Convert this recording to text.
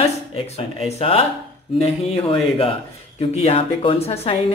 x1, ऐसा नहीं होएगा, क्योंकि यहाँ पे कौन सा साइन।